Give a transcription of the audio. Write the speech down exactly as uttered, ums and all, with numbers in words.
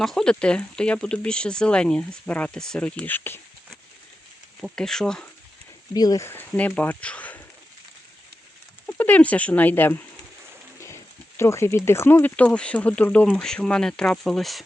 Знаходити, то я буду більше зелені збирати сироїжки. Поки що білих не бачу. Ну, подивимося, що знайдемо. Трохи віддихну від того всього дурдому, що в мене трапилось.